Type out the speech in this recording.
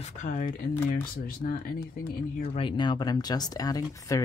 Gift card in there, so there's not anything in here right now, but I'm just adding 30.